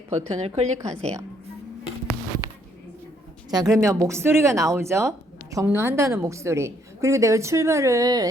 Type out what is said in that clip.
버튼을 클릭하세요. 자, 그러면 목소리가 나오죠? 경로한다는 목소리. 그리고 내가 출발을